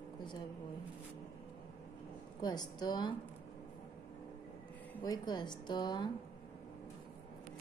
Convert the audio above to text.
Cosa vuoi? Questo? Vuoi questo?